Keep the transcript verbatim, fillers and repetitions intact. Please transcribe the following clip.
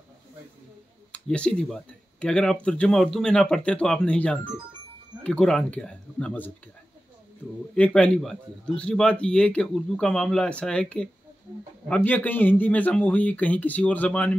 ये सीधी बात है कि अगर आप तर्जुमा उर्दू में ना पढ़ते तो आप नहीं जानते कि कुरान क्या है, अपना मज़हब क्या है। तो एक पहली बात ये। दूसरी बात ये कि उर्दू का मामला ऐसा है कि अब ये कहीं हिंदी में ज़म हुई, कहीं किसी और ज़बान।